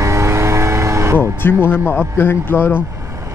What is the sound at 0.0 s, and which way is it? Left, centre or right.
Vehicle, right.